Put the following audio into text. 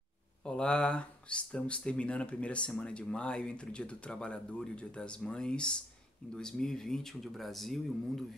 Olá, estamos terminando a primeira semana de maio, entre o Dia do Trabalhador e o Dia das Mães, em 2020, onde o Brasil e o mundo